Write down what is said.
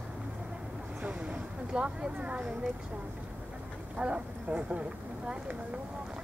Und lach jetzt mal, wenn wegschaust. Hallo. Und rein.